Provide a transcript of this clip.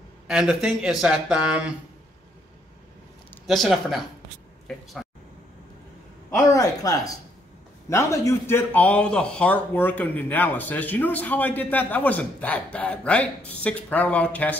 And the thing is that that's enough for now. Okay, sorry. All right, class. Now that you did all the hard work on the analysis, you notice how I did that? That wasn't that bad, right? 6 parallel tests.